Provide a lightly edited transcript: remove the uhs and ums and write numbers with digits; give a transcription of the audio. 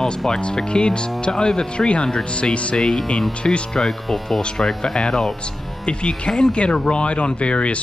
Bikes for kids to over 300cc in 2-stroke or 4-stroke for adults. If you can get a ride on various